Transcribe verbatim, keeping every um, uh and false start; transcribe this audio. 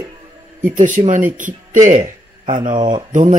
糸島に来て、あの、どんな